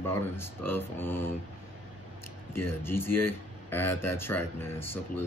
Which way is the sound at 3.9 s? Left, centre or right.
Left.